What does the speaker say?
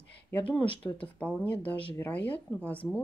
Я думаю, что это вполне даже вероятно, возможно.